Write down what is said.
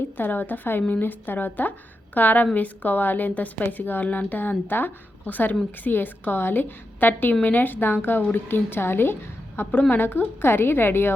తర్వాత 5 మినిట్స్ తర్వాత కారం వేసుకోవాలి. ఎంత స్పైసీ కావాలంటే అంత. ఒకసారి మిక్సీ చేసుకోవాలి. 30 మినిట్స్ దాకా ఉడికించాలి. అప్పుడు మనకు కర్రీ రెడీ.